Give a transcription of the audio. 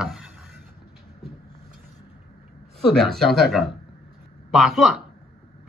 4两香菜根，把蒜。